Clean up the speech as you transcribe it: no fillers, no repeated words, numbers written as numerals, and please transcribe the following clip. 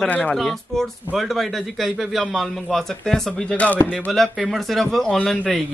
रहने वाली है। Transport world wide है जी, कहीं पे भी आप माल मंगवा सकते हैं, सभी जगह अवेलेबल है। पेमेंट सिर्फ ऑनलाइन रहेगी।